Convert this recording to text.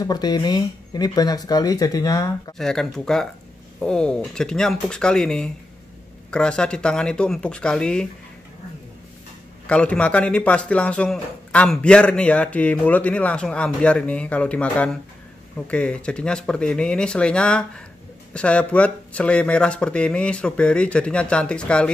Seperti ini banyak sekali jadinya. Saya akan buka. Oh, jadinya empuk sekali ini. Kerasa di tangan itu empuk sekali. Kalau dimakan ini pasti langsung ambyar ini ya, di mulut ini langsung ambyar ini kalau dimakan. Oke, jadinya seperti ini. Ini selainya saya buat selai merah seperti ini, stroberi, jadinya cantik sekali.